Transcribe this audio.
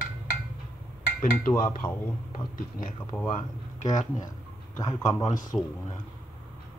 เป็นตัวเผาพลาสติกเนี่ยก็เพราะว่าแก๊สเนี่ยจะให้ความร้อนสูงนะ